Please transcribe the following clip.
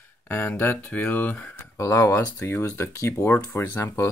And that will allow us to use the keyboard, for example.